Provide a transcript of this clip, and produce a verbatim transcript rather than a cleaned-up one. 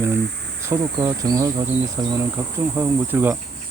소독과 정화 과정에 사용하는 각종 화학물질과.